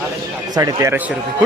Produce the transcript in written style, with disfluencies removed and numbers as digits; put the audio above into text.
1350 रुपये.